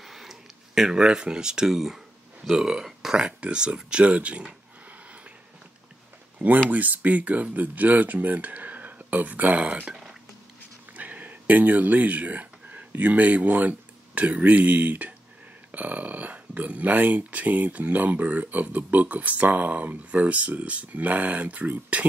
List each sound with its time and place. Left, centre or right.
0.0 s speech: centre
3.3 s speech: right
6.7 s speech: right